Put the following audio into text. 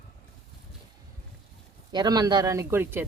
ఎర్ర మందారానికి కూడా ఇచ్చేద్దాం.